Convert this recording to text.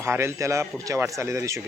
हारेल त्याला पुढच्या वाटचालीसाठी शुभेच्छा.